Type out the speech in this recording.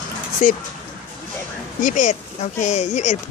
10 21 โอเค 21